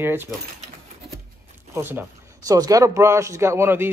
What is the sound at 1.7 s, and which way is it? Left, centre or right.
Speech, right.